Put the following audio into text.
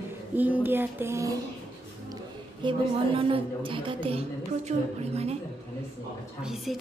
ইন্ডিয়াতে এবং অন্যান্য জায়গাতে প্রচুর পরিমাণে ভিজিট।